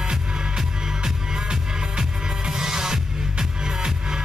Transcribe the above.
(no speech)